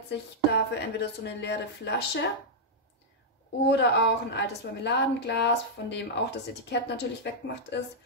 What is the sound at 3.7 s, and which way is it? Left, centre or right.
Speech, left.